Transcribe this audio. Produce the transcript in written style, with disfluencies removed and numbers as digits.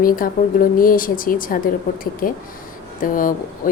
আমি কাপড়গুলো নিয়ে এসেছি ছাদের উপর থেকে। তো।